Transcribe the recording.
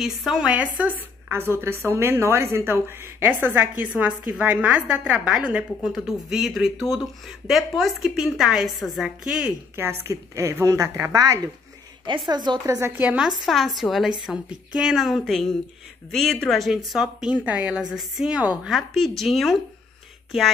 E são essas, as outras são menores, então essas aqui são as que vai mais dar trabalho, né, por conta do vidro e tudo. Depois que pintar essas aqui, que é as que vão dar trabalho, essas outras aqui é mais fácil, elas são pequenas, não tem vidro, a gente só pinta elas assim, ó, rapidinho, que